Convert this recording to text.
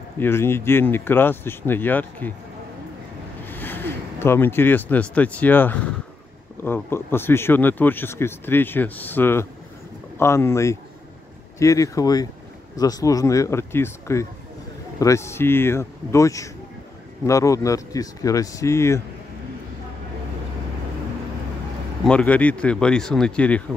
Еженедельник красочный, яркий. Там интересная статья, посвященная творческой встрече с Анной Тереховой, заслуженной артисткой России, дочь народной артистки России Маргариты Борисовны Тереховой.